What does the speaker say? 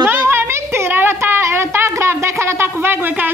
Não, é mentira. Ela tá grávida, é que ela tá com vergonha, que a